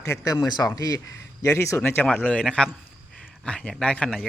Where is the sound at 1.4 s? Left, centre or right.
Left.